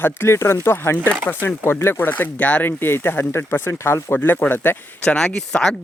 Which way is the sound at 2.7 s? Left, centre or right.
Left.